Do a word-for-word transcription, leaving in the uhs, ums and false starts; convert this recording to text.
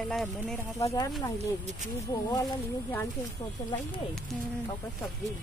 बने रहा। बाजार नहीं ले थी वो वाला लिए जान के सोच लाई और सब्जी।